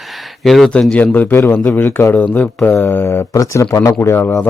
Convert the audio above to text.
75-80 பேர் வந்து விழுக்காடு வந்து இப்போ பிரச்சனை பண்ணக்கூடிய ஆளாக தான்.